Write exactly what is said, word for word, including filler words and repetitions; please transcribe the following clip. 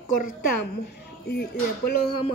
Cortamos y después lo dejamos.